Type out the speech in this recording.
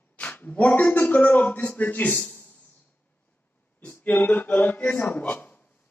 What is the color of this patches? इसके अंदर colour कैसा हुआ?